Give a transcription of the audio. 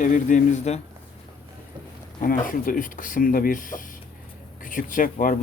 Çevirdiğimizde hemen şurada üst kısımda bir küçük cep var.